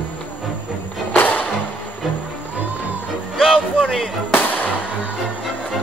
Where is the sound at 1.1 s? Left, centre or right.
Left.